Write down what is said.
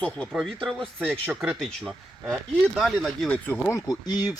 Сохло, провітрилось, це якщо критично. І далі наділи цю гронку і